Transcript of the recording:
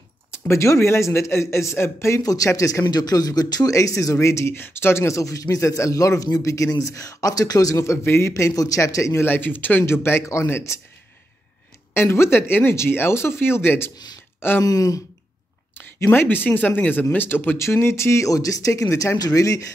But you're realizing that as a painful chapter is coming to a close, we've got two aces already starting us off, which means that's a lot of new beginnings. After closing off a very painful chapter in your life, you've turned your back on it. And with that energy, I also feel that you might be seeing something as a missed opportunity, or just taking the time to really